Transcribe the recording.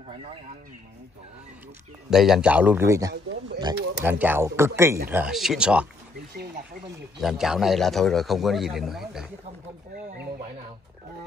Đây dàn chảo luôn quý vị nhé. Đấy, dàn chảo cực kỳ là xịn sò. Dàn chảo này là thôi rồi, không có gì để nói. Đây.